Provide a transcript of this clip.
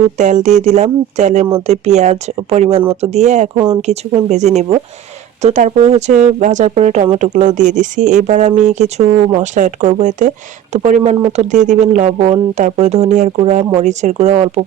তেল দিয়ে দিলাম। তেলের মধ্যে পেঁয়াজ পরিমাণ মতো দিয়ে এখন কিছুক্ষণ ভেজে নিব। তো তারপরে হচ্ছে ভাজার পরে টমেটোগুলোও দিয়ে দিছি। এবার আমি কিছু মশলা অ্যাড করবো এতে। তো পরিমাণ মতো দিয়ে দিবেন লবণ, তারপরে ধনিয়ার গুঁড়া, মরিচের গুঁড়া অল্প।